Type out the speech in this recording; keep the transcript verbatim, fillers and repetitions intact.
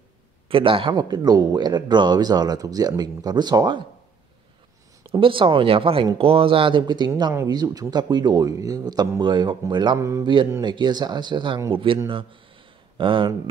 Cái đá và cái đồ ét ét rờ bây giờ là thuộc diện mình toàn vứt xó ấy. Không biết sau nhà phát hành có ra thêm cái tính năng ví dụ chúng ta quy đổi tầm mười hoặc mười lăm viên này kia sẽ, sẽ sang một viên uh,